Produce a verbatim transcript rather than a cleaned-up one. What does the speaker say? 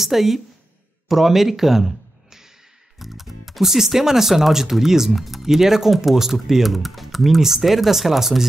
E pró-americano. O Sistema Nacional de Turismo, ele era composto pelo Ministério das Relações